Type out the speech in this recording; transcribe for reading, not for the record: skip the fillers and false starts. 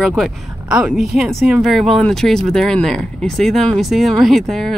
Real quick. Oh, you can't see them very well in the trees, but they're in there. You see them? You see them right there?